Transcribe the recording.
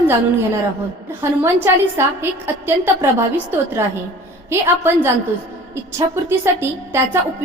जाणून घेणार आहोत. हनुमान चालिसा हे एक अत्यंत प्रभावी स्तोत्र आहे, हे आपण जाणतोच. इच्छापूर्तीसाठी त्याचा उपयोग.